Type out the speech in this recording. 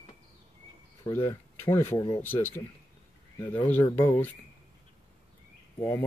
for the 24 volt system. Now those are both Walmart.